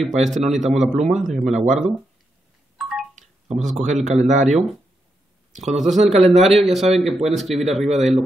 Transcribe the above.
Para este no necesitamos la pluma, déjenme la guardo. Vamos a escoger el calendario. Cuando estás en el calendario ya saben que pueden escribir arriba de él lo